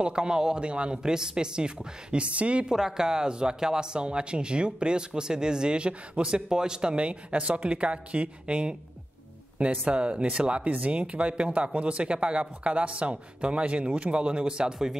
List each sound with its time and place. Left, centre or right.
0.0 s speech: right
2.7 s speech: centre